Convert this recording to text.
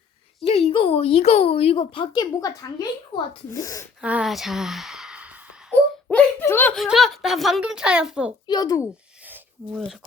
야, 이거 밖에 뭐가 잠겨 있는 것 같은데? 아, 자. 어? 잠깐, 나 방금 찾았어. 야도. 뭐야, 잠깐.